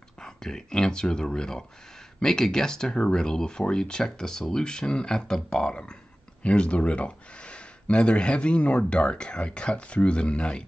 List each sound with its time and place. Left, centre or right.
0.2 s speech: centre